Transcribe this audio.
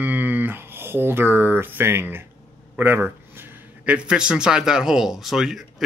holder thing, whatever. It fits inside that hole. So